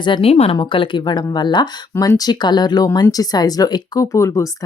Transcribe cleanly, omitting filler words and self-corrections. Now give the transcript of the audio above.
మన మొక్కలకి ఇవ్వడం వల్ల మంచి కలర్లో, మంచి సైజులో ఎక్కువ పూలు పూస్తాయి.